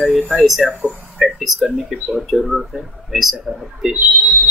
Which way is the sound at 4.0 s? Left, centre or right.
Right.